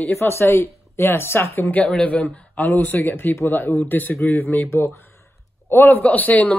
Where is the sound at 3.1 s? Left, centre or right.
Left.